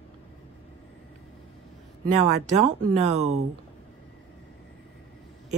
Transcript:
Now, I don't know